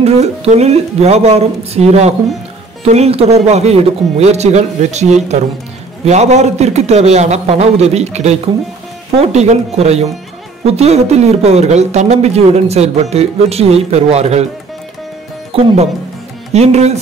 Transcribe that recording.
இன்று தொழில் வியாபாரம் சீராகும். தொழில் தொடர்பாக எடுக்கும் முயற்சிகள் வெற்றியை தரும். வியாபாரத்திற்கு தேவையான பண உதவி கிடைக்கும். போட்டிகள் குறையும். உத்தியோகத்தில் இருப்பவர்கள் தன்னம்பிக்கையுடன் செயல்பட்டு வெற்றியை பெறுவார்கள். கும்பம். இன்று